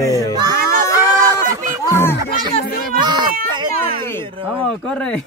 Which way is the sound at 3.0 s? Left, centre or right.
Centre.